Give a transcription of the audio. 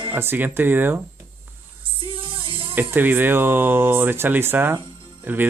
Al siguiente video. Este video de Charlie Zaa, el video.